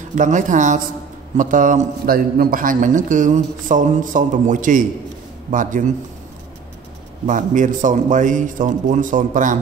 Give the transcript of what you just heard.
ដឹងហើយថា motor ដែលខ្ញុំបង្ហាញមិញហ្នឹងគឺ 006G បាទយើងបាទមាន03 04 05។